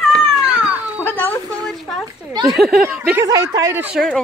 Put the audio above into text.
But that was so much faster. Because I tied a shirt over.